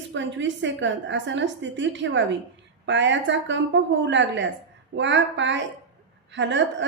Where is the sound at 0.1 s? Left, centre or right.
Right.